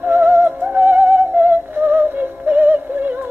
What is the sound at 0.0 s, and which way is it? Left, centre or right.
Music, right.